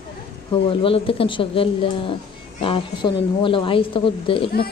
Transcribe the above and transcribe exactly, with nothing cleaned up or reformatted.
هو الولد ده كان شغال على الحصان، ان هو لو عايز تاخد ابنك.